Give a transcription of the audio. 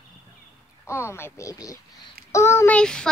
Oh, my baby. Oh, my.